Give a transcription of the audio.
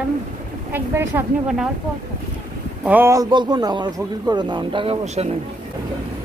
একবারে সব নেবো না, অল্প অল্প। হ্যাঁ, অল্প অল্প না, আমার ফকির করে না, টাকা পয়সা নেই।